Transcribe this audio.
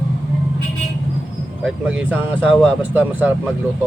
Kahit mag-isa ang asawa, basta masarap magluto.